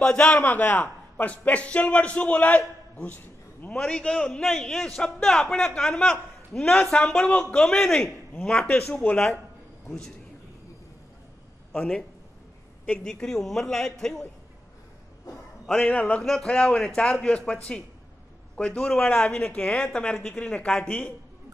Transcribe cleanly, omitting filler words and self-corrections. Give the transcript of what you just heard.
બજારમાં ગયા, પણ સ્પેશિયલ વર્ડ શું બોલાય? ગુજરી. મરી ગયો નહીં, એ શબ્દ આપણા કાનમાં ન સાંભળવો ગમે નહીં, માટે શું બોલાય? ગુજરી. અને એક દીકરી ઉંમર લાયક થઈ હોય અને એના લગ્ન થયા હોય ને 4 દિવસ પછી કોઈ દૂરવાળા આવીને કે હે તમારી દીકરીને કાઢી.